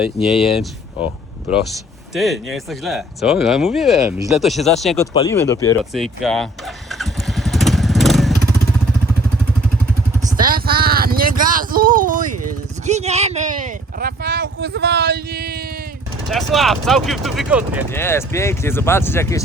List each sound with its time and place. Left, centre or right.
0.0 s speech: centre
5.1 s speech: centre
5.9 s speech: centre
7.0 s motorcycle: centre
10.3 s a sound: right
12.8 s speech: right
14.0 s speech: right
16.3 s speech: centre
17.9 s speech: centre